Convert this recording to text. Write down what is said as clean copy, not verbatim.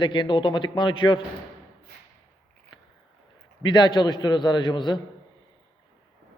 Kendi otomatikman açıyor. Bir daha çalıştırıyoruz aracımızı.